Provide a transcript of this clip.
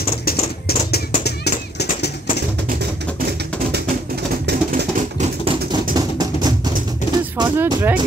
This is for the dragon.